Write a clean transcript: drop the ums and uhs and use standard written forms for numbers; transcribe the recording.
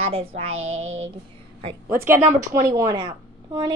Satisfying. All right, let's get number 21 out.